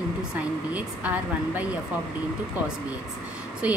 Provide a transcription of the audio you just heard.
Into sin bx or 1 by f of d into cos bx. So.